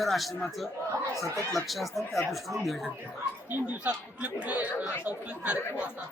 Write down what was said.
आश्रमाचं सतत लक्ष असतं, त्या दृष्टीने नियोजन केलं. 3 दिवसात कुठले कुठले सांस्कृतिक कार्यक्रम असतात?